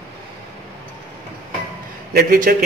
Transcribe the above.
Let me check.